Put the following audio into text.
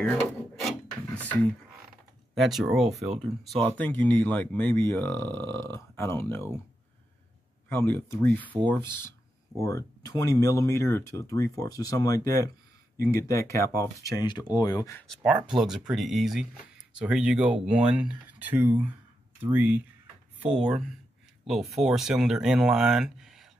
Here, let me see. That's your oil filter. So I think you need like maybe, I don't know, probably a 3/4 or a 20 millimeter to a 3/4 or something like that. You can get that cap off to change the oil. Spark plugs are pretty easy. So here you go, 1, 2, 3, 4, little 4-cylinder inline.